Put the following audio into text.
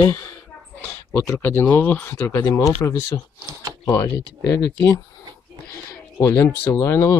Vou trocar de novo, trocar de mão pra ver se eu... Ó, a gente pega aqui, olhando pro celular, não.